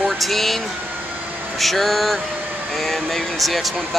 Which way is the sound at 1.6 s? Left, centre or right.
Centre.